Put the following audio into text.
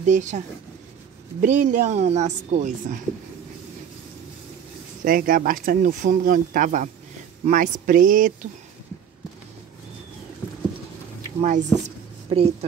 Deixa brilhando as coisas. Esfregar bastante no fundo onde tava mais preto. Mais preto.